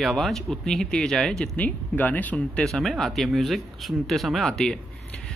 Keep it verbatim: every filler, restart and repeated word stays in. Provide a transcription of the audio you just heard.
आवाज़ उतनी ही तेज़ आए जितनी गाने सुनते समय आती है, म्यूज़िक सुनते समय आती है।